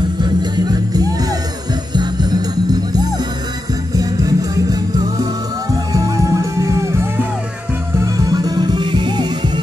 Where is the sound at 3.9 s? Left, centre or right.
Centre.